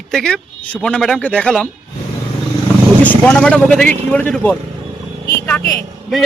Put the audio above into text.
থেকে সুপর্ণা ম্যাডামকে দেখালাম। বলছি সুপর্ণা ম্যাডাম ওকে দেখে কি বলেছে একটু বল। কি কাকে?